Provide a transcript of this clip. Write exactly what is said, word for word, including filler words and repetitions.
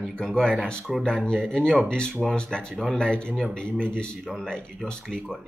You can go ahead and scroll down here. Any of these ones that you don't like, any of the images you don't like, you just click on